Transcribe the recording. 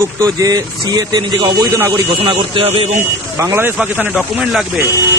গুপ্ত যে সিএতে নিজেকে অবৈধ নাগরিক ঘোষণা করতে হবে এবং বাংলাদেশ পাকিস্তানের ডকুমেন্ট লাগবে।